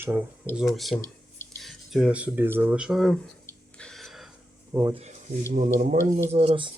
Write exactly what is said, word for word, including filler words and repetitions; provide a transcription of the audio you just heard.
Зовсім. Цю я собі залишаю. От, візьму нормально зараз.